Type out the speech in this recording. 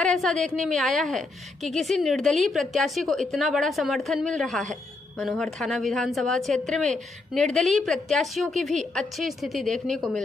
ऐसा देखने में आया है कि किसी निर्दलीय प्रत्याशी को इतना बड़ा समर्थन मिल रहा है। मनोहरथाना विधानसभा क्षेत्र में निर्दलीय प्रत्याशियों की भी अच्छी स्थिति देखने को मिल।